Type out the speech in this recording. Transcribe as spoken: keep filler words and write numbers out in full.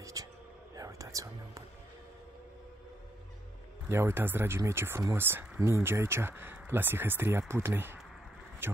Aici. Ia uitați, oameni buni. Ia uitați, dragii mei, ce frumos ninge aici la Sihăstria Putnei. Ce